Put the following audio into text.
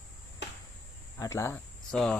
అట్లా. సో.